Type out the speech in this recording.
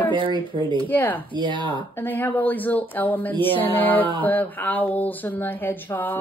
Very pretty. Yeah. Yeah. And they have all these little elements in it, the owls and the hedgehog.